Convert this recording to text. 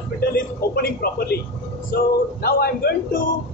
Hospital is opening properly. So now I'm going to